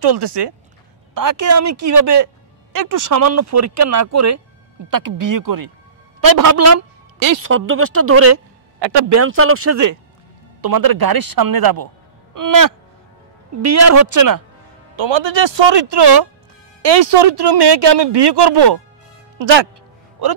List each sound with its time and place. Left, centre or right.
0.0 s speech: right
1.1 s speech: right
8.7 s a sound: right
9.1 s speech: right
10.6 s speech: right
15.0 s speech: right